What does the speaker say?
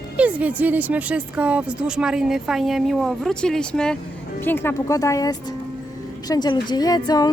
I zwiedziliśmy wszystko wzdłuż mariny, fajnie, miło wróciliśmy. Piękna pogoda jest, wszędzie ludzie jedzą.